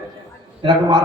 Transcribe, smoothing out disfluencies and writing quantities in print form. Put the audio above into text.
এরকম।